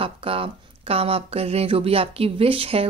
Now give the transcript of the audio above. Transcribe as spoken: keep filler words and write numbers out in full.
आपका काम आप कर रहे हैं, जो भी आपकी विश है।